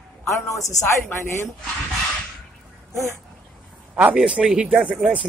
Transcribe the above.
I don't know in society my name. Obviously, he doesn't listen.